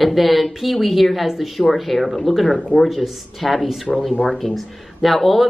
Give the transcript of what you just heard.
And then Peewee here has the short hair, but look at her gorgeous tabby swirly markings. Now, all of